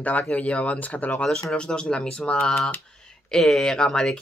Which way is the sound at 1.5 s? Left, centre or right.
Centre.